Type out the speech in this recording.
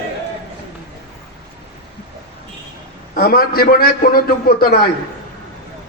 আমার জীবনে কোনো যোগ্যতা নাই।